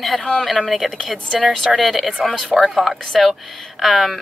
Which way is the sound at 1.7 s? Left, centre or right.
Centre.